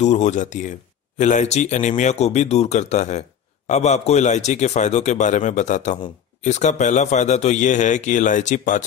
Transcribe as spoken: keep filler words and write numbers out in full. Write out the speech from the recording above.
दूर हो जाती है। इलायची एनीमिया को भी दूर करता है। अब आपको इलायची के फ़ायदों के बारे में बताता हूँ। इसका पहला फ़ायदा तो ये है कि इलायची पाचन।